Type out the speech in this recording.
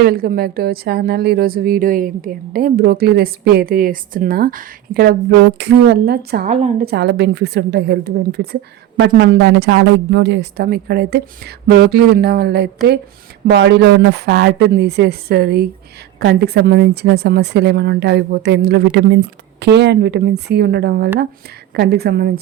Welcome back to our channel. ఈరోజు video ఏంటి అంటే బ్రోకలీ రెసిపీ అయితే చేస్తున్నా. ఇక్కడ బ్రోకలీ వల్ల చాలా అంటే చాలా బెనిఫిట్స్ ఉంటాయి, health benefits. But మనం దాన్ని చాలా ఇగ్నోర్ చేస్తాం. ఇక్కడైతే బ్రోకలీ తినడం వల్ల అయితే బాడీలో ఉన్న ఫ్యాట్ని తీసేస్తుంది, కంటికి సంబంధించిన సమస్యలు ఏమైనా ఉంటే అవి పోతాయి. ఇందులో vitamin K and vitamin C ఉండడం వల్ల కంటికి సంబంధించిన.